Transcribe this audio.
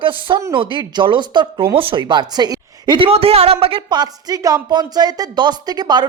নদীর জলস্তর ক্রমশই বাড়ছে। ইতিমধ্যে আরামবাগের 5টি গ্রাম পঞ্চায়েতে 10 থেকে 12।